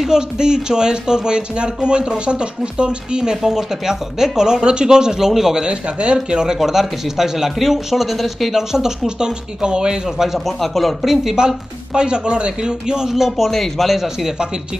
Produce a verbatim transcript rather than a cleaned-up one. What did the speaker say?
Chicos, dicho esto, os voy a enseñar cómo entro a Los Santos Customs y me pongo este pedazo de color. Bueno, chicos, es lo único que tenéis que hacer. Quiero recordar que si estáis en la crew, solo tendréis que ir a Los Santos Customs y como veis os vais a, a color principal, vais a color de crew y os lo ponéis, ¿vale? Es así de fácil, chicos.